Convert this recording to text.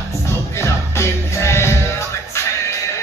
Smoke it up, inhale, exhale.